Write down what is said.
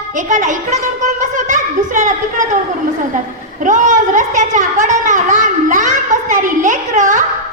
एकाला इकडं तोंड करून बसवतात, दुसऱ्याला तिकडं तोंड करून बसवतात. रोज रस्त्याच्या कडेला लांब लांब बसणारी लेकरं.